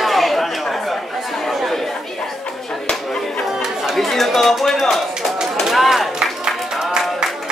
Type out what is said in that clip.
¿Habéis sido todos buenos?